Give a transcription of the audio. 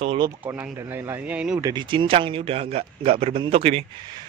Solo, Bekonang dan lain-lainnya. Ini udah dicincang, ini udah nggak berbentuk ini.